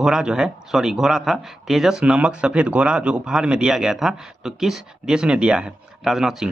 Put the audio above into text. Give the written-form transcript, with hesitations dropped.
घोड़ा जो है, सॉरी घोड़ा था, तेजस नामक सफ़ेद घोड़ा जो उपहार में दिया गया था, तो किस देश ने दिया है? राजनाथ सिंह।